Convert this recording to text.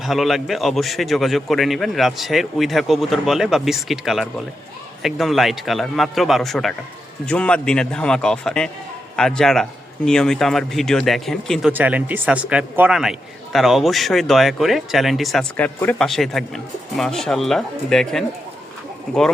ভালো লাগবে অবশ্যই যোগাযোগ করে নেবেন। রাজশাহীর উইধা কবুতর বলে বা বিস্কিট কালার বলে, একদম লাইট কালার, মাত্র 1200 টাকা। জুম্মার দিনের ধামাকা অফার। আর যারা নিয়মিত আমার ভিডিও দেখেন কিন্তু চ্যানেলটি সাবস্ক্রাইব করা নাই, তারা অবশ্যই দয়া করে চ্যানেলটি সাবস্ক্রাইব করে পাশেই থাকবেন। মাশাআল্লাহ, দেখেন গরম।